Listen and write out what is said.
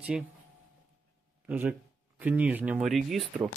Уже к нижнему регистру.